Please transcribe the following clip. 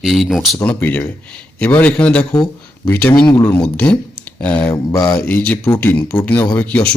এই নোটসে তোমরা পেয়ে যাবে। এবার এখানে দেখো ভিটামিনগুলোর মধ্যে বা এই যে প্রোটিনের অভাবে কী অসুখ।